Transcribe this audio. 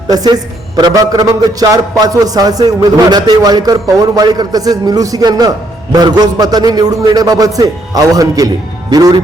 तसेच प्रभाग क्रमांक 4, 5 व 6चे उमेदवार मीनाताई वाळेकर, पवन वाळेकर तसेच मिलू सिंग यांना भरघोस मताने निवडून देण्याबाबतचे आवाहन केले. ब्युरो.